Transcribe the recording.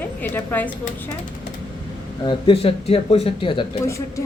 এটা প্রাইস পড়ছে 63, 65,000 টাকা।